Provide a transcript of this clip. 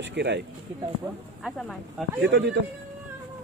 Kiray. Kita ko. Asa man? Dito, dito.